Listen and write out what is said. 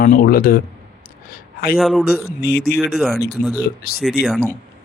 ഉള്ളത്. അയാളോട് നീതികേട് കാണിക്കുന്നത് ശരിയാണോ?